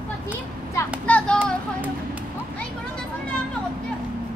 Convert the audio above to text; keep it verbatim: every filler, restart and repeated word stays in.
팀? 자, 나 너 거기서. 어? 아니 그런데 술래 한 명 없대요.